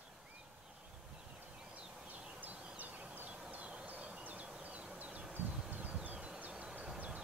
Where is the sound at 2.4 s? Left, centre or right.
Right.